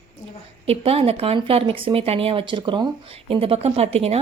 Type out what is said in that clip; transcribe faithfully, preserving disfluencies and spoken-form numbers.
இப்போ அந்த கார்ன்ஃப்ளவர் மிக்ஸுமே தனியாக வச்சுருக்குறோம். இந்த பக்கம் பார்த்தீங்கன்னா.